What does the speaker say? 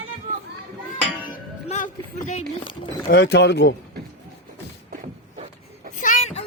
Mal küfür değil. Evet Targo. Sen.